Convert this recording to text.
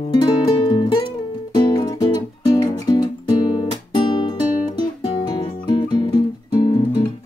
(no speech)